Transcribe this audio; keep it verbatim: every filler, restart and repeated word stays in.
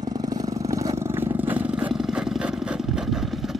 (no speech)